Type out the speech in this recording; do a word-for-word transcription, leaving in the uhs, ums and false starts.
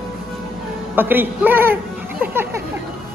बकरी।